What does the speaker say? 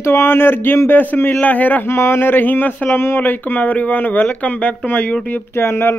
रजीम बिस्मिल्लाहिर्रहमानिर्रहीम। अस्सलामुअलैकुम everyone, welcome back to my YouTube channel।